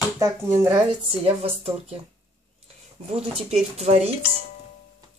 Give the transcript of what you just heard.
И так мне нравится, я в восторге. Буду теперь творить.